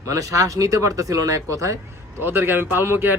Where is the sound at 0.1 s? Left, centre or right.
Right.